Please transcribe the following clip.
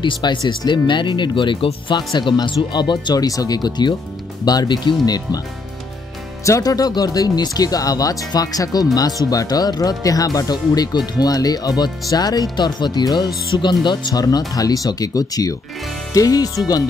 स्पाइसेसले marinate गरेको फाक्साको मासु अब चढिसकेको थियो बार्बिक्यू नेटमा। चटट गर्दै निस्किएको आवाज फाक्साको मासुबाट र त्यहाँबाट उडेको धुवाँले अब चारैतर्फतिर सुगन्ध छर्न थालिसकेको थियो। त्यही सुगन्ध।